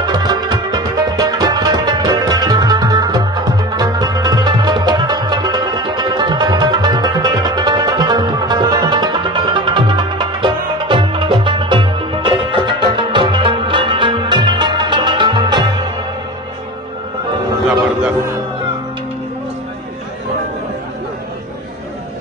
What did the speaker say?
زبردست۔